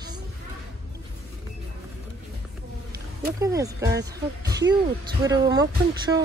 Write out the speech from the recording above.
Look at this, guys, how cute, with a remote control.